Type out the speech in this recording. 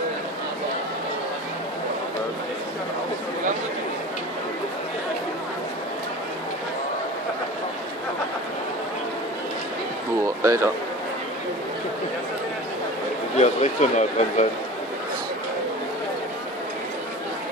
Boah, Alter. Die hat recht so nah dran sein.